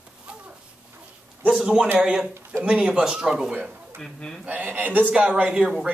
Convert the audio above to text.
This is one area that many of us struggle with. And this guy right here will raise